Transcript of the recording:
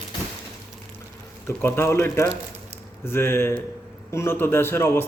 তো কথা হলো এটা যে উন্নত দেশের অবস্থা।